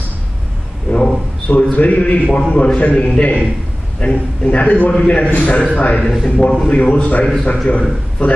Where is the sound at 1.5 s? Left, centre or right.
Left.